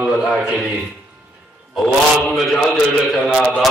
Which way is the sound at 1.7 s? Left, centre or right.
Centre.